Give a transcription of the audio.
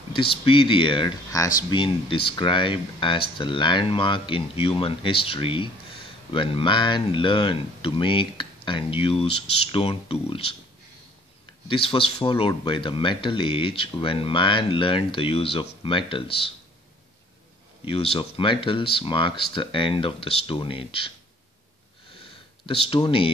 This period has been described as the landmark in human history when man learned to make and use stone tools. This was followed by the Metal Age, when man learned the use of metals. Use of metals marks the end of the Stone Age. The Stone